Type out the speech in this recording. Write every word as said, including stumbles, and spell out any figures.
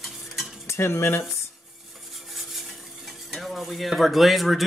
ten minutes. Now while we have our glaze reduced,